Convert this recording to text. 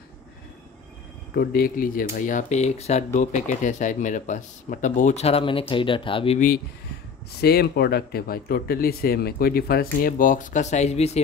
तो देख लीजिए भाई, यहाँ पे एक साथ दो पैकेट है शायद मेरे पास, मतलब बहुत सारा मैंने ख़रीदा था। अभी भी सेम प्रोडक्ट है भाई, टोटली सेम है, कोई डिफरेंस नहीं है। बॉक्स का साइज़ भी सेम।